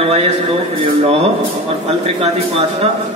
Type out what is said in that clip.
Voice लौह और फल त्रिकादि पास का।